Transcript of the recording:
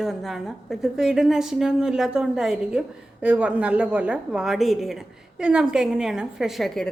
വന്നതാണ്. ഇത് കീടനാശിനിയൊന്നും ഇല്ലാത്തതുകൊണ്ടായിരിക്കും ഇത് നല്ലപോലെ വാടിയിരിക്കണം. ഇത് നമുക്ക് എങ്ങനെയാണ് ഫ്രഷാക്കി എടുക്കുക?